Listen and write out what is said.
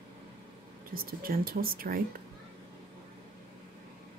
Just a gentle stripe.